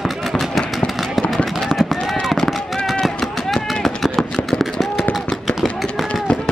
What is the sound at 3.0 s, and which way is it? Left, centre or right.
Run, centre.